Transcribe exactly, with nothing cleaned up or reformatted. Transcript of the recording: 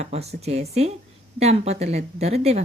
తపస్సు చేసి దంపతులిద్దరు దివ.